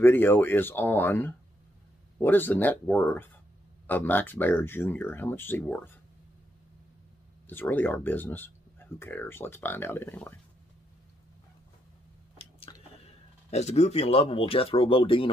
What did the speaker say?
Video is on what is the net worth of Max Baer Jr.? How much is he worth? It's really our business. Who cares? Let's find out anyway. As the goofy and lovable Jethro Bodine